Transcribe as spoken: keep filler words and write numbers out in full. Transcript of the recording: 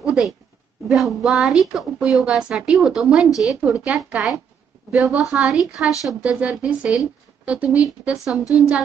उदय व्यावहारिक उपयोगासाठी होतो. म्हणजे थोडक्यात काय, व्यवहारिक हा शब्द जर दिसेल तर तुम्ही तिथं समजून जाल.